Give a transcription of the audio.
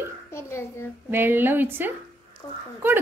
വെള്ളം ഒഴിച്ച് കൊടുക്കും.